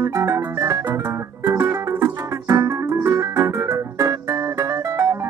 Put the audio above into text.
(no speech)